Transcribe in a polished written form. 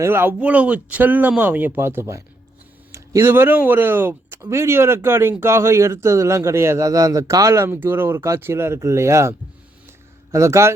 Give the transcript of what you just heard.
அவ்வளவு செல்லமாக அவங்க பார்த்துப்பாங்க. இது வெறும் ஒரு வீடியோ ரெக்கார்டிங்காக எடுத்ததெல்லாம் கிடையாது. அதான் அந்த கால் அமைக்கிற ஒரு காட்சியெல்லாம் இருக்கு இல்லையா, அந்த கால்.